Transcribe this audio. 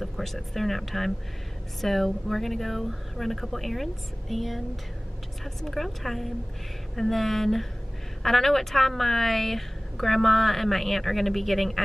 Of course, it's their nap time. So we're gonna go run a couple errands and just have some girl time. And then I don't know what time my grandma and my aunt are gonna be getting